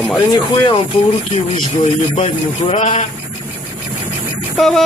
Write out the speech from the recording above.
Да нихуя, он полруки выжгл, ебать, нахуй.